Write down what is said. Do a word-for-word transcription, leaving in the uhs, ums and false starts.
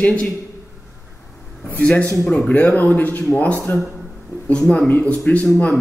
Gente fizesse um programa onde a gente mostra os mami, os piercing no mamilo.